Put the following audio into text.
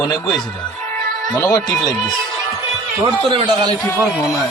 অনেক গেছিল, মনে কর টিপ লাগি গেছে। তোর তোরে বেটা খালি টিপর ফোন আয়।